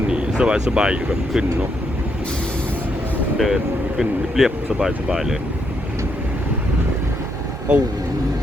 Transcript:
นี่สบายๆอยู่กับขึ้นเนาะ เดินขึ้นเรียบสบายๆเลย โอ้